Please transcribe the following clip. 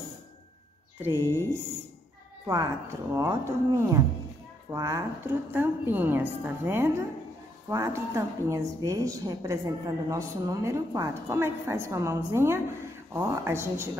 3, 4, ó, turminha, 4 tampinhas, tá vendo? 4 tampinhas verdes representando o nosso número 4. Como é que faz com a mãozinha? Ó, a gente